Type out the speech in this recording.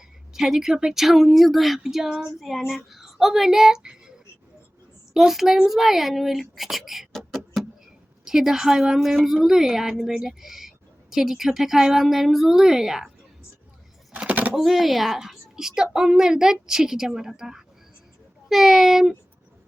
Kedi köpek challenge'ı da yapacağız. Yani o böyle dostlarımız var yani, böyle küçük kedi hayvanlarımız oluyor yani, böyle kedi köpek hayvanlarımız oluyor ya. Oluyor ya. İşte onları da çekeceğim arada. Ve